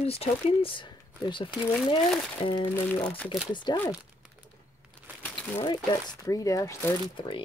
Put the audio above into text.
Tokens. There's a few in there, and then you also get this die. All right, that's 3-33.